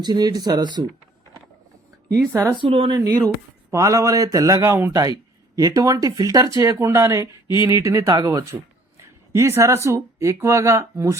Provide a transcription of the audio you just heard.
మంచినీటి సరస్సు. ఈ సరస్సులోని నీరు పాలవలే తెల్లగా ఉంటాయి. ఎటువంటి ఫిల్టర్ చేయకుండానే ఈ నీటిని తాగవచ్చు. ఈ సరస్సు ఎక్కువగా.